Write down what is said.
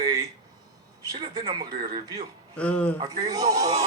Sila din ang magre-review. At ngayon daw, kung